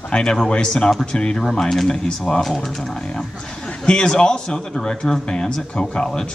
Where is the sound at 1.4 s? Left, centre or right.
Centre.